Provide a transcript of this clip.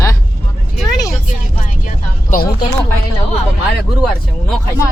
પણ હું તો ન ખાઈ શકું, પણ મારે ગુરુવાર છે, હું ન ખાઈ.